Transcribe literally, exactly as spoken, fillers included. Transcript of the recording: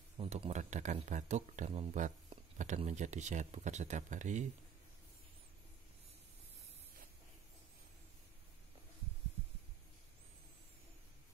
Untuk meredakan batuk dan membuat badan menjadi sehat bugar setiap hari.